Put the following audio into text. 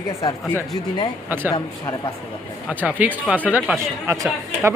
ঠিক আছে, আর ফিক্স যদি নেয় একদম 5,500 টাকা। আচ্ছা, ফিক্সড 5,500। আচ্ছা, তারপর।